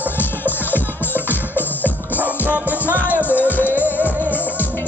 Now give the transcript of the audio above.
Pump up your tire, baby.